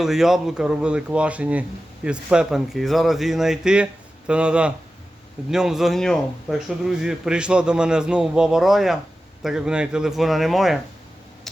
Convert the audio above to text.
Яблука робили квашені із пепенки. І зараз її знайти, то треба днем з огнем. Так що, друзі, прийшла до мене знову баба Рая, так як у неї телефона немає.